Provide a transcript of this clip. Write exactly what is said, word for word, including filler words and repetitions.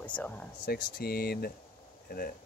So, huh? sixteen and a.